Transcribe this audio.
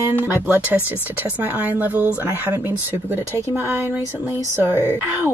My blood test is to test my iron levels, and I haven't been super good at taking my iron recently, so ow.